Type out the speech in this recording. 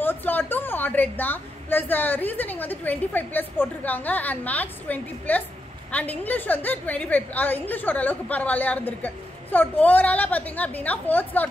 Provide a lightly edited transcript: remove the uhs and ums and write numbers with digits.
Fourth ஸ்லாட்டும் moderate தான். Plus reasoning வந்து 25+ போட்டிருக்காங்க and maths 20+ and English வந்து 25. இங்கிலீஷ் ஓரளவுக்கு பரவாயில்லையா இருந்திருக்கு. ஸோ ஓவராலாக பார்த்தீங்க அப்படின்னா ஃபோர்த் ஸ்லாட்.